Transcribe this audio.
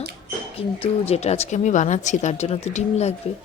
কিন্তু যেটা আজকে আমি বানাচ্ছি তার জন্য তো ডিম লাগবে।